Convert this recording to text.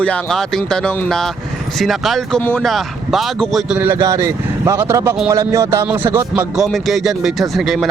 Ang ating tanong na sinakal ko muna bago ko ito nilagari. Mga katropa, kung alam nyo tamang sagot, mag-comment kayo dyan. May chance rin kayo.